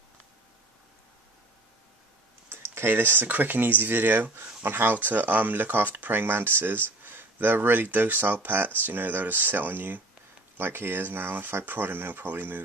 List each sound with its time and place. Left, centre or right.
2.5 s speech: right